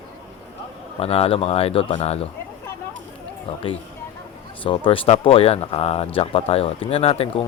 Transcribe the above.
Panalo mga idol, panalo. Okay. So first stop po, ayan, naka-jackpot tayo. Tingnan natin kung